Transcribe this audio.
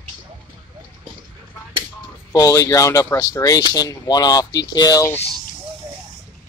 Fully ground up restoration, one-off decals.